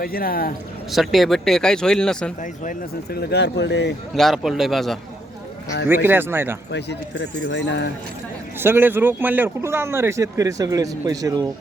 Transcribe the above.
पाहिजे ना. सट्टे बिट्टे काहीच होईल नसन. काहीच व्हायला नसेल, सगळं गार पडले. गार पडलंय बाजार. काय? विक्र्याच नाही ना. पैशाची फेराफेरी व्हायना. सगळेच रोख म्हणल्यावर कुठून आणणार आहे शेतकरी सगळेच पैसे रोख?